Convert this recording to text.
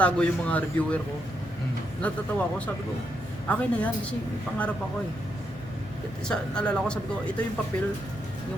Tago yung mga reviewer ko. Natatawa ko, sabi ko, akin na yan kasi may pangarap ako eh. Naalala ko, sabi ko, ito yung papel, yung